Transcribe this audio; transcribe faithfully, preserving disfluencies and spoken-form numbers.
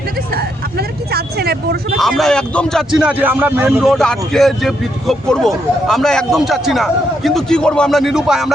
আপনাদের কি চাচ্ছেন পৌরসভা? আমরা একদম চাচ্ছি না যে আমরা মেন রোড আটকে যে বিক্ষোভ করব, আমরা একদম চাচ্ছি না। কিন্তু কি করব, আমরা নিরুপায়। আমরা।